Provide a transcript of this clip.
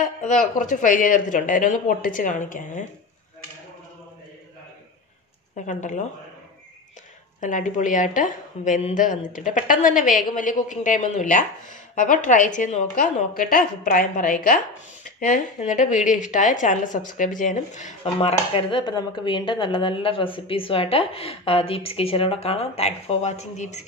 അത് കുറച്ച് ഫ്രൈ ചെയ്തെടുത്തിട്ടുണ്ട്. അതിനൊന്ന് പൊട്ടിച്ച് കാണിക്കാം. കണ്ടല്ലോ, നല്ല അടിപൊളിയായിട്ട് വെന്ത് വന്നിട്ടുണ്ട്. പെട്ടെന്ന് തന്നെ വേഗം, വലിയ കുക്കിംഗ് ടൈമൊന്നുമില്ല. അപ്പോൾ ട്രൈ ചെയ്ത് നോക്കുക, നോക്കിയിട്ട് അഭിപ്രായം പറയുക. എന്നിട്ട് വീഡിയോ ഇഷ്ടമായ ചാനൽ സബ്സ്ക്രൈബ് ചെയ്യാനും മറക്കരുത്. അപ്പോൾ നമുക്ക് വീണ്ടും നല്ല നല്ല റെസിപ്പീസുമായിട്ട് ദീപ്സ് കിച്ചണിലൂടെ കാണാം. Thank for watching Deeps.